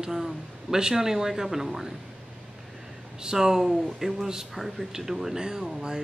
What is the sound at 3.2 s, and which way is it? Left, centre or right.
Speech, centre.